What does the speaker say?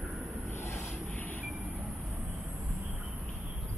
(no speech)